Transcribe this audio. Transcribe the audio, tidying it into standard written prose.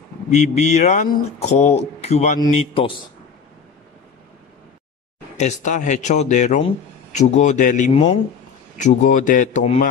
Vivirán con cubanitos. Está hecho de ron, jugo de limón, jugo de tomate.